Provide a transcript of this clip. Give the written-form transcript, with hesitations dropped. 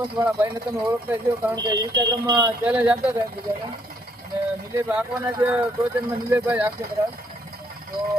વાળા ભાઈને તમે ઓળખતા છો, કારણ કે ઇન્સ્ટાગ્રામમાં ચેલેન્જ આપતા હતા એકબીજાને. અને નિલયભાઈ હાંકવાના છે ગોચનમાં, નિલયભાઈ હાંકશે કદાચ તો.